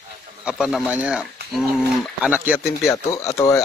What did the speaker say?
Apa namanya, anak yatim piatu atau